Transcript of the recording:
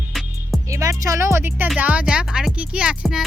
এবার চলো ওদিকটা যাওয়া যাক, আর কি কি আছে না।